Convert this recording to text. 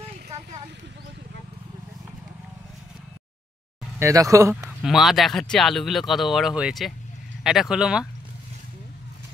এ দেখো মা দেখাচ্ছে আলুগুলো কত বড় হয়েছে। এটা খোলো মা।